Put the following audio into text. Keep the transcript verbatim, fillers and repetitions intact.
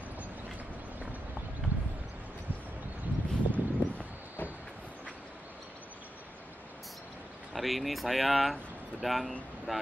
Hari ini saya sedang berada